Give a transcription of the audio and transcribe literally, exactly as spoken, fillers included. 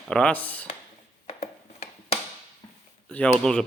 Раз. Я одну вже.